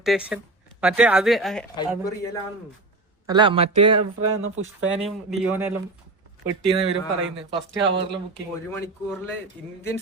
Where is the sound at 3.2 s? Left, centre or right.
Centre.